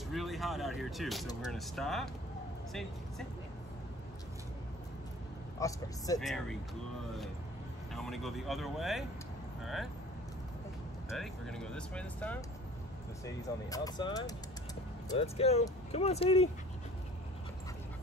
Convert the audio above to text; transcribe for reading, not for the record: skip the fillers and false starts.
It's really hot out here too, so we're gonna stop. Sadie, sit. Oscar, sit. Very good. Now I'm gonna go the other way. All right. Ready? We're gonna go this way this time. So Sadie's on the outside. Let's go. Come on, Sadie.